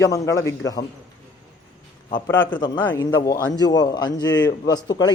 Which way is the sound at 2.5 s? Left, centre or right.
Centre.